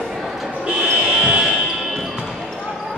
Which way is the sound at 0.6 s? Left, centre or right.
Centre.